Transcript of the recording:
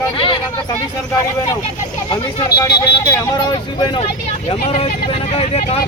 పోయినాక కమిషనర్ కాడికి పోయినాం. కమిషనర్ కాడికి పోయినాక ఎంఆర్ ఆఫీస్కి పోయినాం. ఎంఆర్ ఆఫీస్కి పోయినాక ఇదే కార్.